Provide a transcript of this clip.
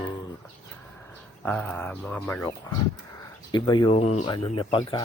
Mga manok. Iba yung ano na pagka.